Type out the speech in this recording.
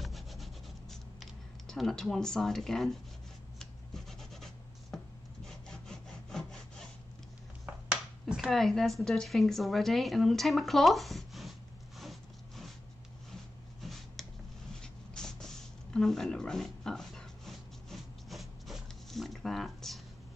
Turn that to one side again. Okay, there's the dirty fingers already. And I'm going to take my cloth and I'm going to run it up like that.